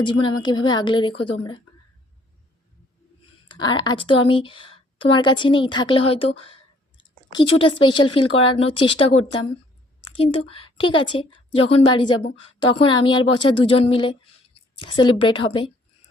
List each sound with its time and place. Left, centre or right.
0.0 s a woman's voice: centre
3.5 s a woman's voice: centre